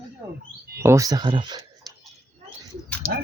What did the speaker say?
অবস্থা খারাপ।